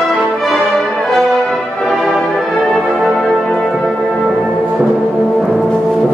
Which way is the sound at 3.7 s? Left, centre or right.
Centre.